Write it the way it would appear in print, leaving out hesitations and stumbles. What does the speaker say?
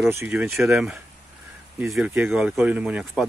Rocznik 9,7. Nic wielkiego, ale kolejny moniak wpadł.